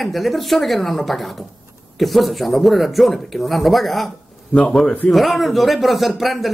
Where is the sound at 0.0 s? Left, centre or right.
Centre.